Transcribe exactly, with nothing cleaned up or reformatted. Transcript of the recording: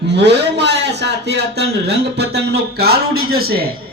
મોયો માયા સાથે અતન રંગ પતંગનો કાલ ઉડી જશે.